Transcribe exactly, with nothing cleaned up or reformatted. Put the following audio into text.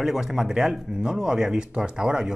Con este material no lo había visto hasta ahora. Yo